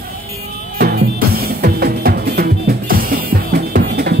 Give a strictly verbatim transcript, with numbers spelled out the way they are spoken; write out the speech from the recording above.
(no speech)